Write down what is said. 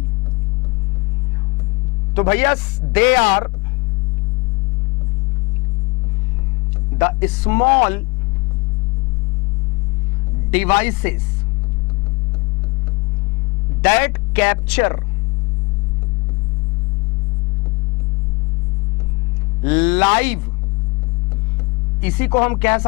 तो भैया they are the small devices that capture live, इसी को हम कह सकते।